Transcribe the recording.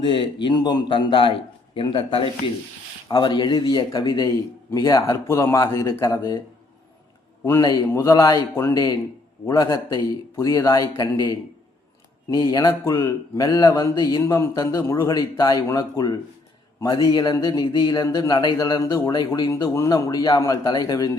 இன்பம் தந்தாய் என்ற தலைப்பில் அவர் எழுதிய கவிதை மிக அற்புதமாக இருக்கிறது. உன்னை முதலாய் கொண்டேன், உலகத்தை புதியதாய் கண்டேன். நீ எனக்குள் மெல்ல வந்து இன்பம் தந்து முழுகடித்தாய் உனக்குள். மதி இழந்து நிதி இழந்து நடை தளர்ந்து உடைகுலிந்து உண்ண முடியாமல் தலைகவிழ்ந்தேன்.